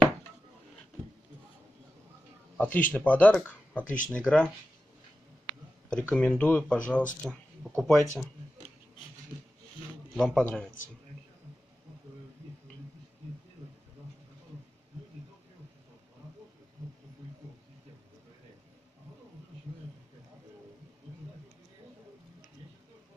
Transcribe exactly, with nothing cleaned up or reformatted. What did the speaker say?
Отличный подарок, отличная игра. Рекомендую, пожалуйста, покупайте. Вам понравится.